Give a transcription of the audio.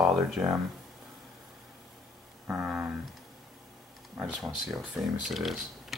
Father Jim. I just want to see how famous it is.